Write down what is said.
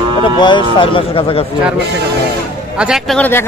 এটা বয়স 4 মাসের কাছাকাছি। 4 মাসের কাছাকাছি। আচ্ছা, একটা করে দেখা।